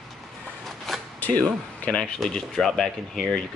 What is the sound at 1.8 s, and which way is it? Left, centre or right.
Speech, centre.